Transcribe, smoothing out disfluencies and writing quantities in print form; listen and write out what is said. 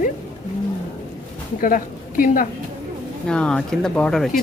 ఇక్కడ కింద. కింద బార్డర్.